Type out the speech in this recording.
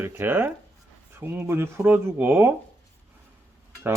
이렇게 충분히 풀어주고, 자,